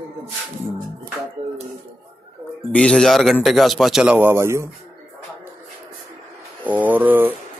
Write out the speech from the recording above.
20,000 घंटे के आसपास चला हुआ भाइयों। और।